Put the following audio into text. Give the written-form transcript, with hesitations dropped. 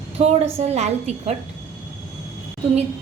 थोडंसं लाल तिखट. तुम्ही.